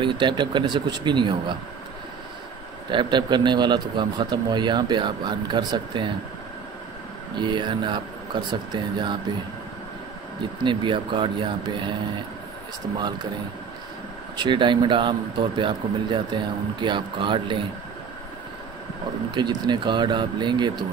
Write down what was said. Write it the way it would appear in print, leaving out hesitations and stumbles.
Tap tap करने से कुछ भी नहीं होगा, टैप टैप करने वाला तो काम ख़त्म हुआ। यहाँ पे आप अर्न कर सकते हैं, ये अर्न आप कर सकते हैं, जहाँ पे जितने भी आप कार्ड यहाँ पे हैं इस्तेमाल करें। 6 डायमंड आम तौर पे आपको मिल जाते हैं, उनके आप कार्ड लें और उनके जितने कार्ड आप लेंगे तो।